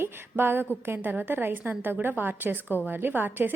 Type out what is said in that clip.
బాగా కుక్ అయిన తర్వాత రైస్ అంతా కూడా వాష్ చేసుకోవాలి. వాష్ చేసి.